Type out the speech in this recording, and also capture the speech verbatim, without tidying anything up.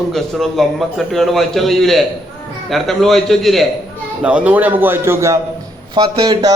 കസ്റും ലമ്മക്കെട്ടുകൾ വായിച്ചാൽ കഴിയൂലേ? നേരത്തെ നമ്മൾ വായിച്ചു നോക്കിയില്ലേ? എന്നാ ഒന്നുകൂടി നമുക്ക് വായിച്ചു നോക്കാം. ഫത്ത്.